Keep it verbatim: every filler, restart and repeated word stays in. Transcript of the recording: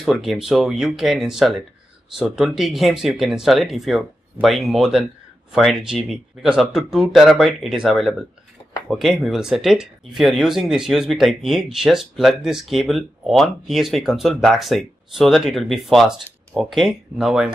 Four games, so you can install it. So twenty games you can install it if you're buying more than five hundred G B, because up to two terabyte it is available. Okay, we will set it. If you are using this U S B type A, just plug this cable on P S five console backside so that it will be fast. Okay, now I'm